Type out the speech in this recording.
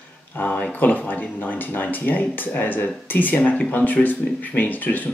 I qualified in 1998 as a TCM acupuncturist, which means traditional